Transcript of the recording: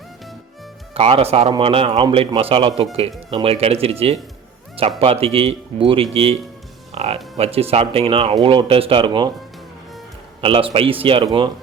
காரசாரமான ஆம்லேட் மசாலா தொக்கு நம்மளுக்கு கிடச்சிருச்சு. சப்பாத்திக்கு பூரிக்கு வச்சு சாப்பிட்டிங்கன்னா அவ்வளோ டேஸ்ட்டாக இருக்கும். நல்லா ஸ்பைஸியாக இருக்கும்.